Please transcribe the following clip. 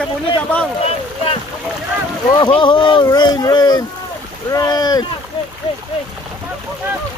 Bunyi sabaw. Oh, rain, rain, rain.